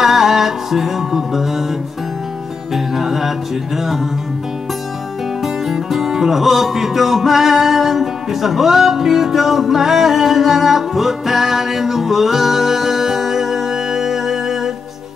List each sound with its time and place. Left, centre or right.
0.0 s music: centre
2.7 s music: centre
5.4 s music: centre